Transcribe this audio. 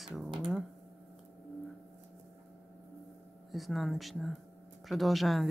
Лицевую, изнаночную. Продолжаем.